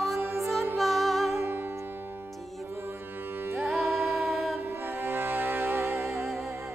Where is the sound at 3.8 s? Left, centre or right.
Right.